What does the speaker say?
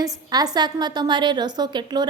આ શાકમાં તમારે રસો કેટલો